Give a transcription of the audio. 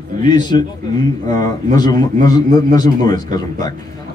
Вещи наживное, скажем так.